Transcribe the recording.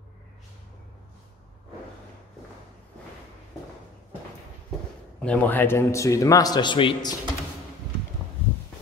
And then we'll head into the master suite.